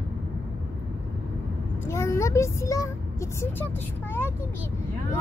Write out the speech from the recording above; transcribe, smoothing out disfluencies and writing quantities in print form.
Yanına bir silah gitsin çatışmaya gibi. Ya.